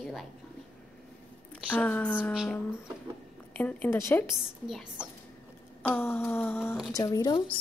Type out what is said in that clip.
You like, Mommy? Chips. In the chips? Yes. Doritos.